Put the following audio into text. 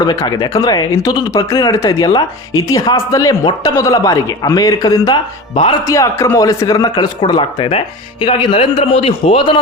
ಬೇಕಾಗಿದೆ. ಯಾಕಂದ್ರೆ ಇಂಥದ್ದೊಂದು ಪ್ರಕ್ರಿಯೆ ನಡೀತಾ ಇದೆಯಲ್ಲ, ಇತಿಹಾಸದಲ್ಲೇ ಮೊಟ್ಟ ಮೊದಲ ಬಾರಿಗೆ ಅಮೆರಿಕದಿಂದ ಭಾರತೀಯ ಅಕ್ರಮ ವಲಸಿಗರನ್ನ ಕಳಿಸ್ಕೊಡಲಾಗ್ತಾ ಇದೆ. ಹೀಗಾಗಿ ನರೇಂದ್ರ ಮೋದಿ ಹೋದ.